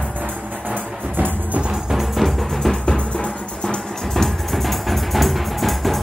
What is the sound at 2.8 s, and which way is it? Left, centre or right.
Music, left.